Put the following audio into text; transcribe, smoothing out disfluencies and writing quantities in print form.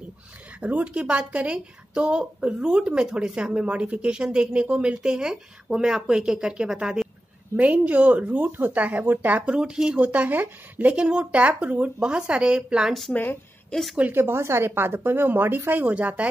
Root की बात करें तो रूट में थोड़े से हमें मॉडिफिकेशन देखने को मिलते हैं, वो मैं आपको एक एक करके बता दूं। मेन जो रूट होता है वो टैप रूट ही होता है, लेकिन वो टैप रूट बहुत सारे प्लांट्स में, इस कुल के बहुत सारे पादपों में वो मॉडिफाई हो जाता है।